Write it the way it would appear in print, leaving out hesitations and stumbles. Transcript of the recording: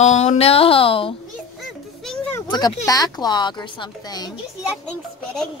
Oh no. The things are It's like a backlog or something. Did you see that thing spitting?